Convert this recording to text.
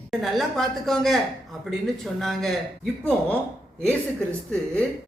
நல்லா பார்த்துக்கோங்க அப்படின்னு சொன்னாங்க. இப்போ இயேசு கிறிஸ்து.